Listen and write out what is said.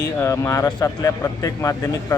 महाराष्ट्रातल्या प्रत्येक माध्यमिक.